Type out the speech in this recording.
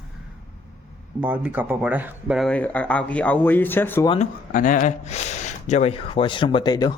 બાલ બી કાપવા પડે, બરાબર. આવું અહીં છે સુવાનું. અને જો ભાઈ, વોશરૂમ બતાવી દઉં.